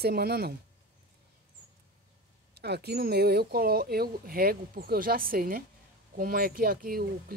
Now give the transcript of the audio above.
Semana não. Aqui no meu eu rego porque eu já sei, né? Como é que aqui o